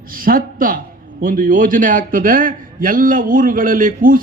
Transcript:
ಸತ್ತ ಒಂದು ಯೋಜನೆ ಆಗ್ತದೆ. ಎಲ್ಲ ಊರುಗಳಲ್ಲಿ.